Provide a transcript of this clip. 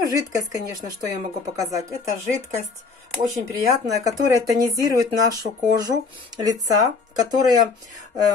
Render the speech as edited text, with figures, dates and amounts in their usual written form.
Жидкость, конечно, что я могу показать. Это жидкость очень приятная, которая тонизирует нашу кожу лица, которая